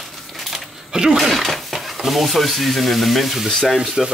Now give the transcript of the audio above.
Hadouken! I'm also seasoning the mince with the same stuff.